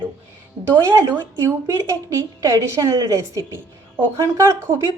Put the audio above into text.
দই আলু ইউপির একটি ট্র্যাডিশনাল রেসিপি, ওখানকার খুবই।